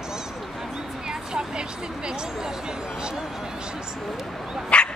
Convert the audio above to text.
Ich hab echt den Wechsel.